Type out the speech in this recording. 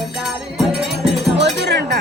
పోతురంట.